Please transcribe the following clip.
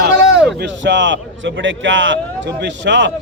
2400, 24 টাকা, 2400।